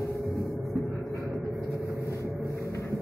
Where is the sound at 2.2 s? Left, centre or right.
Left.